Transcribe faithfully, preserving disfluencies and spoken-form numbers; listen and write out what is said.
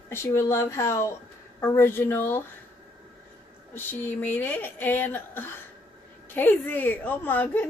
She would love how original she made it. And uh, Casey, oh my goodness.